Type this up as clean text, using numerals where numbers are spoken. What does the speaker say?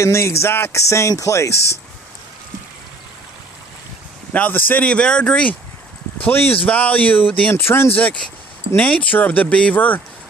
In the exact same place. Now, the city of Airdrie, please value the intrinsic nature of the beaver.